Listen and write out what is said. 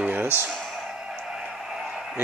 Is.